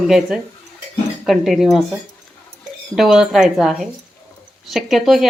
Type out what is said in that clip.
घ्यायचं कंटिन्यू असं ढवळत राहायचं आहे. शक्यतो हे.